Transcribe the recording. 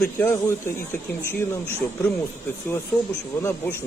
Притягуєте і таким чином, що примусите цю особу, щоб вона більше.